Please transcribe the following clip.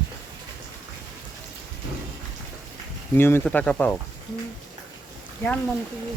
নিয়মিত টাকা পাও? জ্ঞান মন।